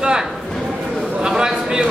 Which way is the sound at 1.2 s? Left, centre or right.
Centre.